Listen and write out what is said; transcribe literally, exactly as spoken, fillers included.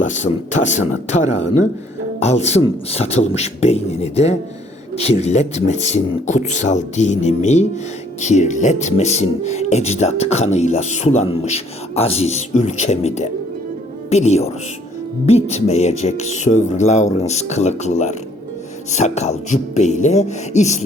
Lasın tasını tarağını, alsın satılmış beynini de, kirletmesin kutsal dinimi, kirletmesin ecdat kanıyla sulanmış aziz ülkemi de. Biliyoruz, bitmeyecek Sir Lawrence kılıklılar. Sakal cübbeyle İslam.